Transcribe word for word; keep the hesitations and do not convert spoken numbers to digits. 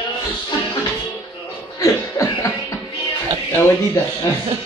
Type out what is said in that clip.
La vueltita.